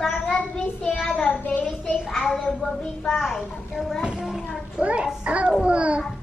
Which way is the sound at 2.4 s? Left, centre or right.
Centre.